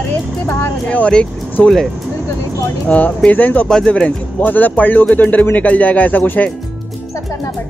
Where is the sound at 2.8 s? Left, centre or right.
Centre.